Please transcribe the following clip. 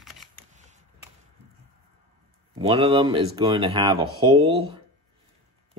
One of them is going to have a hole.